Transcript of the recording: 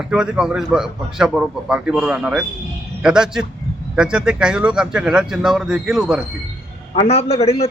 राष्ट्रवादी काँग्रेस पक्षाबरोबर, पार्टीबरोबर राहणार आहेत. कदाचित त्याच्यातले काही लोक आमच्या घड्याळ चिन्हावर देखील उभं राहतील. अण्णा, आपल्या गडहिंग्लज.